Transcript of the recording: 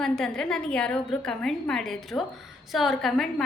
ಅಂತಂದರೆ ನನಗೆ ಯಾರೋ ಒಬ್ಬರು ಕಮೆಂಟ್ ಮಾಡಿದರು. ಸೊ ಅವ್ರು ಕಮೆಂಟ್.